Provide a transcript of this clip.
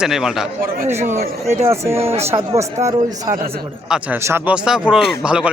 এই মালটা? এটা আছে 7 বস্তা আর ওই 60 আছে কটা। আচ্ছা, 7 বস্তা পুরো ভালো।